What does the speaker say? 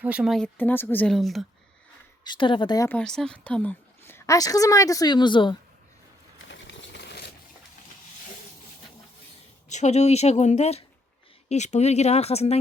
Hoşuma gitti. Nasıl güzel oldu. Şu tarafa da yaparsak tamam. Aç kızım haydi suyumuzu. Çocuğu işe gönder. İş buyur gir arkasından.